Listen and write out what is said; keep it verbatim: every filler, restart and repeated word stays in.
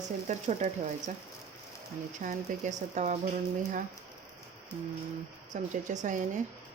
असेल तर छोटा ठेवायचा. आणि छानपैकी असा तवा भरून मी हा चमच्याच्या साहाय्याने.